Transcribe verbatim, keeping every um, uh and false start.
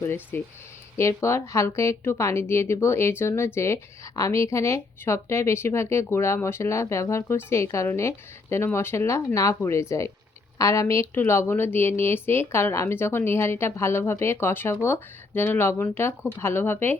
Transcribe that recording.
করেছি। এরপর হালকা একটু পানি দিয়ে দিব, এই জন্য যে আমি এখানে সবটাই বেশিরভাগে গুঁড়া মশলা ব্যবহার করছি, এই কারণে যেন মশলা না পুড়ে যায়। আর আমি একটু লবণও দিয়ে নিয়েছি, কারণ আমি যখন নিহারিটা ভালোভাবে কষাবো যেন লবণটা খুব ভালোভাবে।